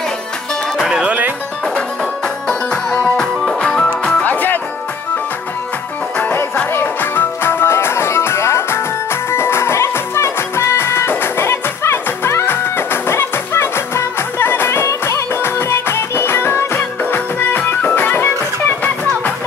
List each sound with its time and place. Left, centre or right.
0.7 s music: centre
2.4 s music: centre
4.2 s music: left
6.1 s music: left